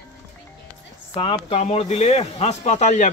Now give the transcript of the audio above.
সাপ কামড় দিলে হাসপাতাল যাবে।